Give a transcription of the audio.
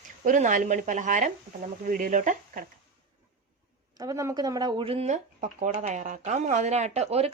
ഒരു 4 മണി പലഹാരം. അപ്പം നമുക്ക് വീഡിയോയിലോട്ട് കിടക്കാം. അപ്പം നമുക്ക് നമ്മുടെ ഉഴുന്ന് പക്കോട തയ്യാറാക്കാം. അതിനായിട്ട് ഒരു